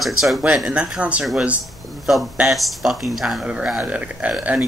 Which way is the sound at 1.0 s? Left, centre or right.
Centre.